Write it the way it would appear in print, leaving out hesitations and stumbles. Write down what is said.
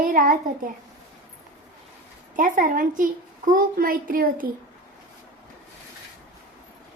राहत होत्या. त्या सर्वांची खूप मैत्री होती.